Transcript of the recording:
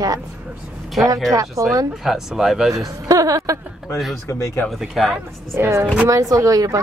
Cat. Do you have cat pollen? Just like cat saliva, just might as well just go make out with a cat. It's disgusting. Yeah, you might as well go eat a bunch.